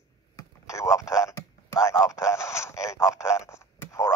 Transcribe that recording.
2 of 10, 9 of 10, 8 of 10, 4.